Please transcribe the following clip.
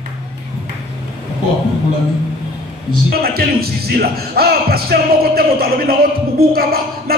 Po apambolami. Nakeli uzizila. Ah, pasteur moko te moto alobi nango bubukama.